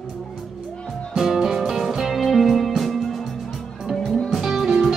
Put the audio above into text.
(no speech)